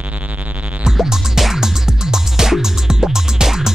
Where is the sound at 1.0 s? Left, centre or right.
Centre.